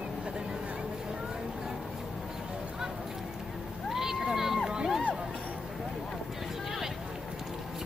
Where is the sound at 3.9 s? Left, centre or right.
Centre.